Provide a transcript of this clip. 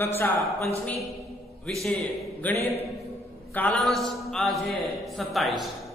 कक्षा पंचमी, विषय गणित, कालांश आज है 27।